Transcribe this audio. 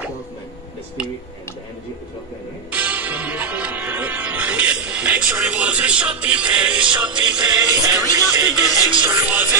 12th man, the spirit and the energy of the 12th man, right? Can be also desired. Get extra rewards with ShopeePay, ShopeePay. Going out for Get extra rewards.